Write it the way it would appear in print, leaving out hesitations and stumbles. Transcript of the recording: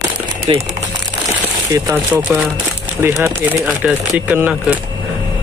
Nih, kita coba lihat, ini ada chicken nugget.